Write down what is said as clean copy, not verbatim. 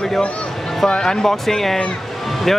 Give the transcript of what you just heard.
Video for unboxing, and there